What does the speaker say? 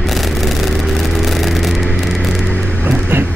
(no speech)